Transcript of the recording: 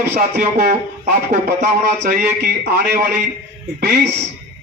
साथियों को आपको पता होना चाहिए कि आने वाली 20